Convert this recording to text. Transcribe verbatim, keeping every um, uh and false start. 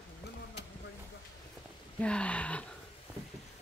야.